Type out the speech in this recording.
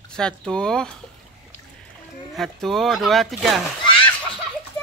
Satu, satu, dua, tiga.